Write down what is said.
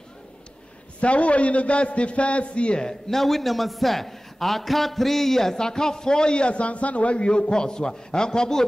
Sɛ wowɔ university first year na wonim sɛ aka 3 years, aka 4 years ansa na wawie wo course a, ɛnkɔbo.